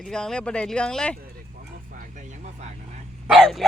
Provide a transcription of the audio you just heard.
เรื่องเลยบ่ได้เรื่องเลย ได้ของมาฝากได้หยังมาฝากนะนะ บ่ได้เรื่